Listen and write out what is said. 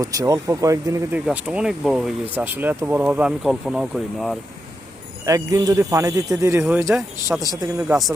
হচ্ছে। অল্প কয়েকদিনে কিন্তু এই গাছটা অনেক বড় হয়ে গেছে। আসলে এত বড় হবে আমি কল্পনাও করি না। আর একদিন যদি পানি দিতে দেরি হয়ে যায়, সাথে সাথে কিন্তু গাছের